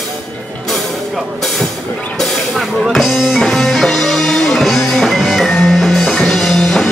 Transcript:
Let's go.